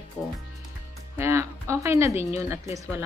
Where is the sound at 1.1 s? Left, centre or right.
Centre.